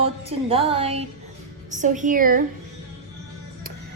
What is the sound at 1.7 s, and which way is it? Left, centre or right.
Speech, centre.